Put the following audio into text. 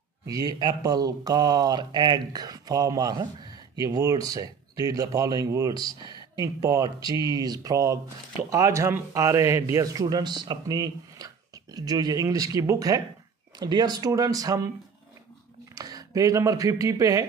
ये Apple, car, egg, farmer, ये words है। Read the following words, ink pot, cheese, frog. तो आज हम आ रहे हैं डियर स्टूडेंट्स अपनी जो ये इंग्लिश की बुक है। डियर स्टूडेंट्स, हम पेज नंबर 50 पे है।